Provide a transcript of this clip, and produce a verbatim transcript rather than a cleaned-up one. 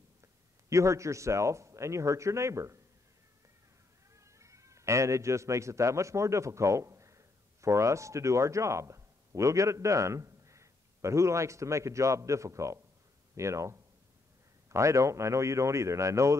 You hurt yourself and you hurt your neighbor. And it just makes it that much more difficult for us to do our job. We'll get it done, but who likes to make a job difficult? You know, I don't, and I know you don't either. And I know